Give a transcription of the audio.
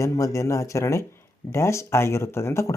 ಜನ್ಮದಿನ ಆಚರಣೆ ಡ್ಯಾಶ್ ಆಗಿರುತ್ತದೆ ಅಂತ ಕೂಡ.